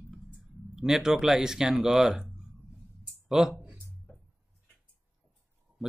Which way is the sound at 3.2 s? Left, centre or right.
Centre.